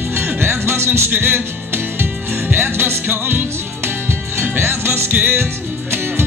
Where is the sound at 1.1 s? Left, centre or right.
Right.